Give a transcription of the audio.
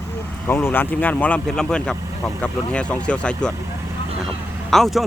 ของลูกหลานทีมงานหมอลำเพชรลำเพิ่นครับพร้อมกับรถแห่สองเซียวสายจวด นะครับเอาช่วง